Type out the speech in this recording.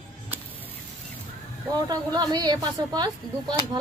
পরোটাগুলো আমি এপাশ ওপাশ দুপাশ ভালো।